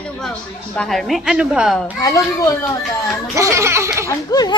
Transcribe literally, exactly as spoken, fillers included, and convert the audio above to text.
बाहर में अनुभव, हेलो भी बोलना होता है। अनुभव, अंकुर।